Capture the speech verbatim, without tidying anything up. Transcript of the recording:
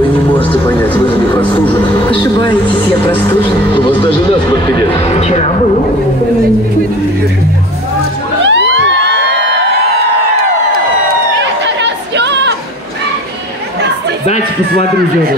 Вы не можете понять, вы же не простужены. Ошибаетесь, я простужена. У вас даже насморка нет. Вчера был. Это разъем! Дайте посмотрю, что.